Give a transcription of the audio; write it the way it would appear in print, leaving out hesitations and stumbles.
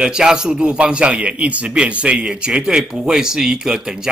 的加速度方向也一直变，所以也绝对不会是一个等加。